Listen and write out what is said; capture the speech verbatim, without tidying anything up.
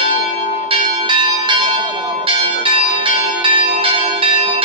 (no speech)